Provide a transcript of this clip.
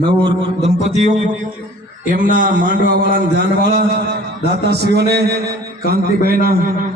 નવ દંપતીઓ, એમના માંડવાવાળા, જાનવાળા દાતાશ્રીઓને કાંતિભાઈના.